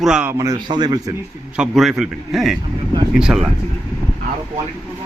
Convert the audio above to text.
পুরা মানে সাজাই ফেলছেন, সব ঘুরাই ফেলবেন। হ্যাঁ, ইনশাল্লাহ। আরো কোয়ালিটি।